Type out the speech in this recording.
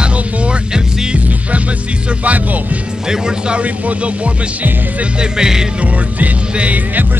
Battle for MC supremacy survival. They weren't sorry for the war machines that they made, nor did they ever.